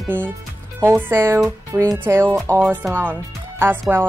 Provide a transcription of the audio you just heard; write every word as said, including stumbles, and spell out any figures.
B, wholesale, retail, or salon, as well.